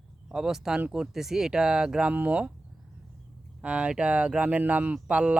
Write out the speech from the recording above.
অবস্থান করতেছি। এটা গ্রাম্য, এটা গ্রামের নাম পাল্লা।